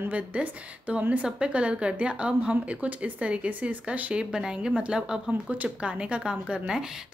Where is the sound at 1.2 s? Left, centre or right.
Right.